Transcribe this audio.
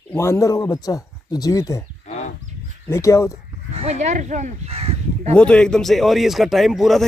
वहाँ अंदर होगा बच्चा जो जीवित है, लेके आओ तो। वो तो एकदम से। और ये इसका टाइम पूरा था।